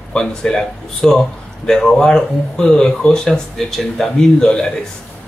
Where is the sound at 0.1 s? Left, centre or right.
Centre.